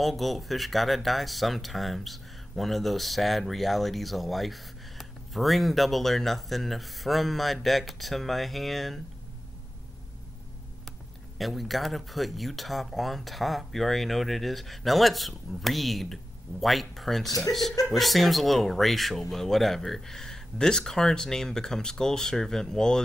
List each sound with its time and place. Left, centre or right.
0.0 s speech: centre
10.9 s speech: centre